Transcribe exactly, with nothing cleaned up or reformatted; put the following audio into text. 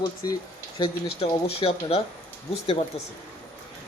বলছি সেই জিনিসটা অবশ্যই আপনারা বুঝতে পারতেছেন।